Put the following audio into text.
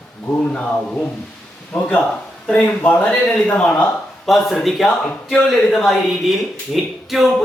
ഗുണവും. നോക്കുക, ഇത്രയും വളരെ ലളിതമാണ്. അപ്പൊ ശ്രദ്ധിക്കാം, ഏറ്റവും ലളിതമായ രീതിയിൽ ഏറ്റവും.